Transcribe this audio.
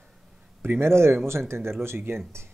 Primero debemos entender lo siguiente.